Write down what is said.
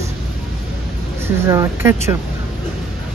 This is our ketchup.